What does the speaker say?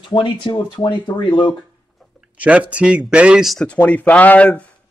22 of 23, Luke. Jeff Teague base to 25.